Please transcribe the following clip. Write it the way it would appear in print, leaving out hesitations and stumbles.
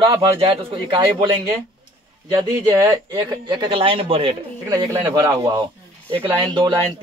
भर जाए तो उसको इकाई बोलेंगे। यदि जो है एक एक लाइन बढ़े, ठीक है ना, एक लाइन भरा हुआ हो, एक लाइन, दो लाइन।